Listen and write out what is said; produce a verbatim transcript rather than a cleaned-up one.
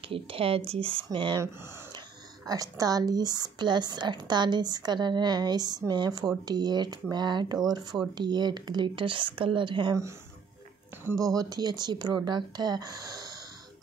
Kit है जिसमें अड़तालीस प्लस अड़तालीस कलर हैं। इसमें forty eight mat और forty eight glitters colour हैं। बहुत ही अच्छी प्रोडक्ट है।